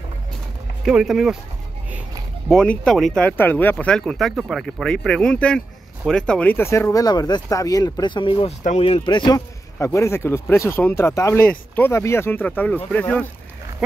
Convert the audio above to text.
Qué bonita, amigos. Bonita, bonita. Ahorita les voy a pasar el contacto para que por ahí pregunten por esta bonita CRV. La verdad está bien el precio, amigos. Está muy bien el precio. Acuérdense que los precios son tratables. Todavía son tratables los precios.